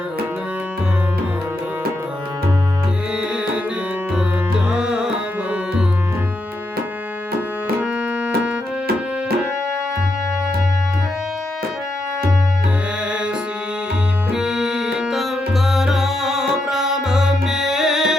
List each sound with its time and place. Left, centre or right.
4.7 s tabla: centre
14.3 s music: centre